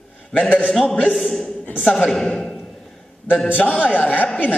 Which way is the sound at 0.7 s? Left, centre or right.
Centre.